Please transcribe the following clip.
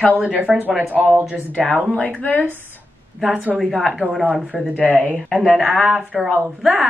Tell the difference when it's all just down like this. That's what we got going on for the day. And then after all of that,